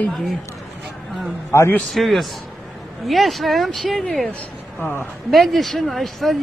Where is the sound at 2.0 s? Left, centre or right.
Centre.